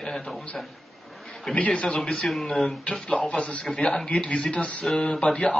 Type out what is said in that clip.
da oben sein. Der Michael ist ja so ein bisschen Tüftler, auch was das Gewehr angeht. Wie sieht das bei dir aus?